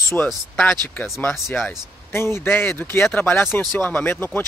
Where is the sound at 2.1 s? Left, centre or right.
Left.